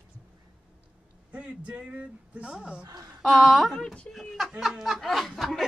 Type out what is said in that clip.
Hey, David. This Hello. Aw. And.